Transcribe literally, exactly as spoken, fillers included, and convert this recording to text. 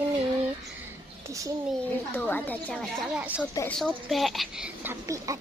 Ini di sini tuh ada cewek-cewek sobek-sobek, tapi.